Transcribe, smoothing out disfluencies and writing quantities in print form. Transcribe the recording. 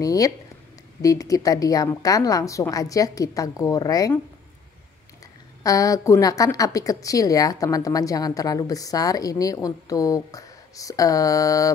Kita diamkan, langsung aja kita goreng. Gunakan api kecil ya teman-teman, jangan terlalu besar. Ini untuk